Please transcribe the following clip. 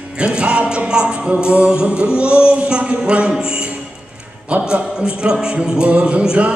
Inside the box there was a good old socket wrench, but the instructions was in German.